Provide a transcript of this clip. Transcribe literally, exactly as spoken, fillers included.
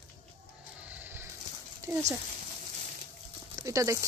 ঠিক আছে? এটা দেখি।